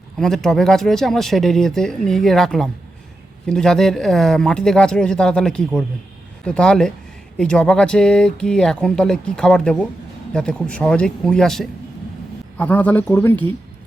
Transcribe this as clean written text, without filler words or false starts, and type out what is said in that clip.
আমাদের টবে গাছ রয়েছে, আমরা শেড এরিয়াতে নিয়ে গিয়ে রাখলাম, কিন্তু যাদের মাটিতে গাছ রয়েছে তারা তাহলে কী করবেন? তো তাহলে এই জবা গাছে কি এখন তাহলে কী খাবার দেবো যাতে খুব সহজেই কুঁড়ি আসে? আপনারা তাহলে করবেন কি,